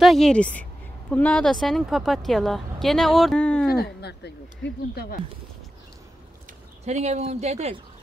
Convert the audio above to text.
Da yeriz. Bunlar da senin papatyalar. Gene orada. Onlar da yok. Bir bunda var. Senin evin önünde de.